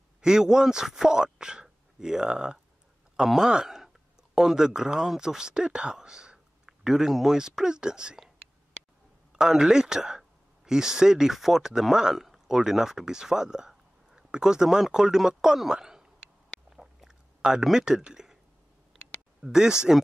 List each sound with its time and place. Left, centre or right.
0.2 s a man's voice: centre
9.4 s speech: centre
16.7 s chewing: centre
19.4 s speech: centre